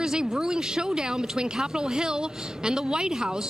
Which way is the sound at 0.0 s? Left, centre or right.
Centre.